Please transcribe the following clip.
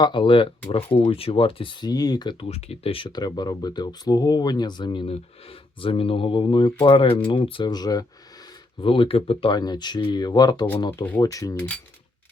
Але враховуючи вартість всієї катушки і те, що треба робити обслуговування, заміну головної пари, ну, це вже велике питання, чи варто воно того, чи ні.